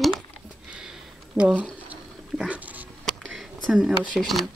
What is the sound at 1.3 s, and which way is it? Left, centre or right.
Speech, centre.